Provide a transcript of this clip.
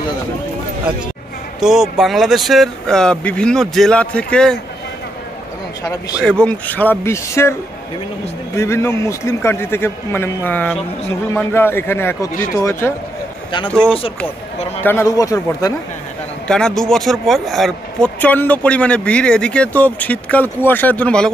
আচ্ছা, তো বাংলাদেশের বিভিন্ন জেলা থেকে এবং সারা বিশ্বের বিভিন্ন মুসলিম কান্ট্রি থেকে মানে মুসলমানরা এখানে একত্রিত হয়েছে। টানা 2 বছর পর, টানা 2 বছর পর, তাই না? টানা 2 বছর পর। আর প্রচণ্ড পরিমাণে ভিড়। এদিকে তো শীতকাল, কুয়াশার জন্য ভালো।